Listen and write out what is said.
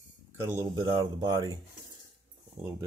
Cut a little bit out of the body, a little bit.